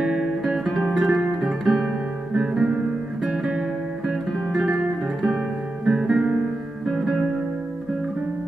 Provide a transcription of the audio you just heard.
(no speech)